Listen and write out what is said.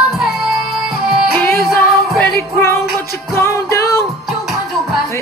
He's already grown, what you gonna do? You wonder why.